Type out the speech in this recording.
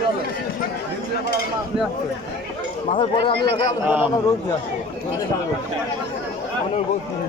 মাছের পরে আমি রোজ নিয়ে আসবো।